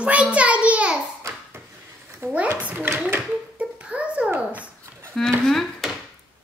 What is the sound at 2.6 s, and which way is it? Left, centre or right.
Speech, centre.